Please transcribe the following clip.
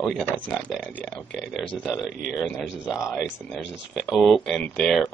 Oh, yeah, that's not bad. Yeah, okay. There's his other ear, and there's his eyes, and there's his face. Oh, and there.